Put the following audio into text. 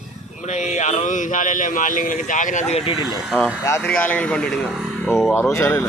നമ്മുടെ ഈ അറവ് ശാലയിലെ മാലിന്യങ്ങളൊക്കെ ചാക്കിനകത്ത് കെട്ടിയിട്ടില്ലേ, രാത്രി കാലങ്ങളിൽ കൊണ്ടിടുന്ന. ഓ, അറവ് ശാലയില്ലേ?